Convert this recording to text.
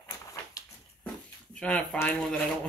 I'm trying to find one that I don't.